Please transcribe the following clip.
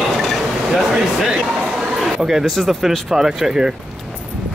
That's pretty sick. Okay, this is the finished product right here.